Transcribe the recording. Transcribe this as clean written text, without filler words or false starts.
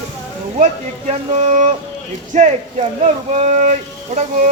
90, 91, 191 रुपये. पटाको.